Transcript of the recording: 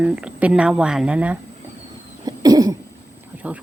เป็นนาหวานแล้วนะ ขอโทษ